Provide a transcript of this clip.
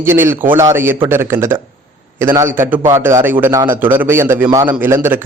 இன்ஜினில் கோளாறு ஏற்பட்டிருக்கின்றது. இதனால் கட்டுப்பாட்டு அறையுடனான தொடர்பை அந்த விமானம் இழந்திருக்கின்றது.